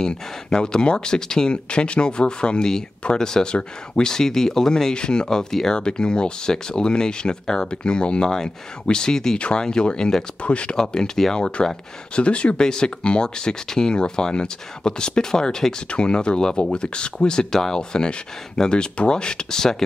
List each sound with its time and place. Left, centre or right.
0.0 s speech: centre
4.9 s speech: left
5.8 s speech: left
10.4 s speech: left
10.8 s speech: centre
12.6 s speech: centre